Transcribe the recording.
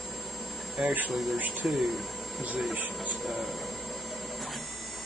Actually, there's two positions.